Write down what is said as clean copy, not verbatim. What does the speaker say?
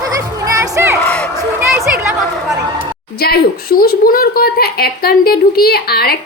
শুনে আসে, শুনে এসে এগুলা কথা করে। যাই হোক, সুস বুনোর কথা এক কান দিয়ে ঢুকিয়ে আর এক।